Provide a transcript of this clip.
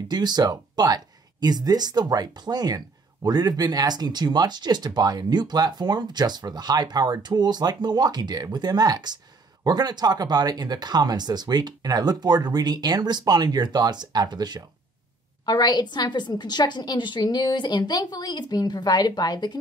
Do so. But is this the right plan? Would it have been asking too much just to buy a new platform just for the high-powered tools like Milwaukee did with MX? We're going to talk about it in the comments this week, and I look forward to reading and responding to your thoughts after the show. All right, it's time for some construction industry news, and thankfully it's being provided by the